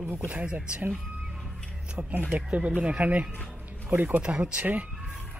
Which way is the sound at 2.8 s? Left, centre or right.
Right.